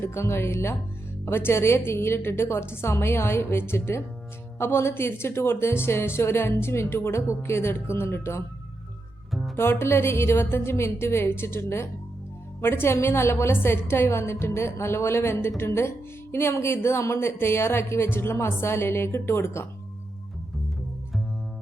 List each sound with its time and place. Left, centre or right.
0.0 s a woman's voice: left
9.6 s a woman's voice: left